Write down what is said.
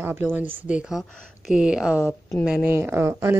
आप लोगों ने जैसे देखा कि मैंने।